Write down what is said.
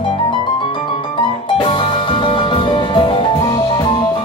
(no speech)